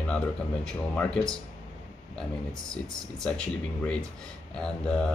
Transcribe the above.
In other conventional markets. I mean, it's actually been great, and.